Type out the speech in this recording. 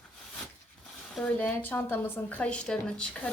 Böyle çantamızın kayışlarını çıkarıyoruz.